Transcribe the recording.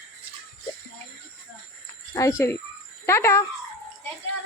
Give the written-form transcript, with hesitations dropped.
അത് ശരി, ടാറ്റാ.